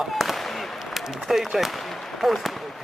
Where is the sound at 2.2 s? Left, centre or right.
Centre.